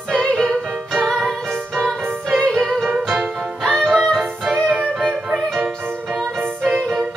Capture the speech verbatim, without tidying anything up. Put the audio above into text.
See you, I just wanna see you. I wanna see you be brave, just wanna see you.